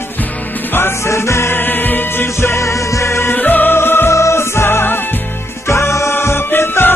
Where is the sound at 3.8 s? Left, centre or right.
Left.